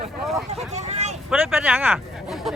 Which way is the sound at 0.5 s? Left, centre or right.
Right.